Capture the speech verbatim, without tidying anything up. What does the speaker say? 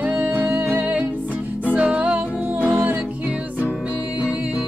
Someone accused me.